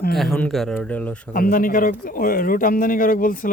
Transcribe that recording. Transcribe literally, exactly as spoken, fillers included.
এখনকার ওটা হলো সকালে। আমদানিকারক, রুট আমদানিকারক বলছিল।